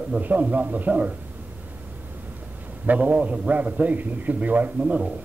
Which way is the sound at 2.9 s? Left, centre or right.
Right.